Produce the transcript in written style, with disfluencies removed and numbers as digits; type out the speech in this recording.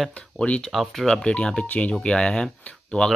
और ये after update यहाँ पे चेंज होके आया है। तो अगर